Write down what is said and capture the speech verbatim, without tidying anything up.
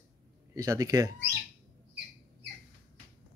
Sisa tiga.